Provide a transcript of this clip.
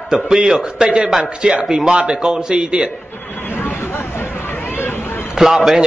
ទៅពីខ្ទេចឲ្យបានខ្ជាក់ពីមាត់ឯកូនស៊ីទៀតធ្លាប់ទេ?